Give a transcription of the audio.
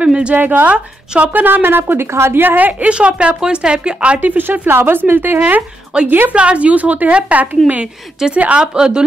मिल जाएगा। शॉप का नाम मैंने आपको दिखा दिया है। इस शॉप पे आपको इस टाइप के आर्टिफिशियल फ्लावर्स मिलते हैं और ये फ्लावर्स यूज होते हैं पैकिंग में। जैसे आप दुल्हन